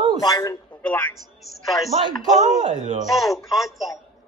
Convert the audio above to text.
Byron, relax. Jesus Christ. My God. Oh, contact.